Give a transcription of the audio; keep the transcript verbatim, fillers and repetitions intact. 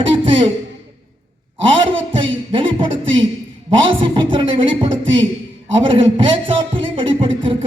படித்து ஆர்வத்தை வெளிப்படுத்தி, வாசிப்பு திறனை வெளிப்படுத்தி, அவர்கள் பேச்சாற்றலை வெளிப்படுத்தியிருக்க.